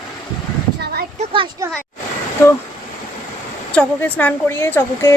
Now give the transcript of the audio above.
সবার তো কষ্ট হয়। তো চকোকে স্নান করিয়ে চকোকে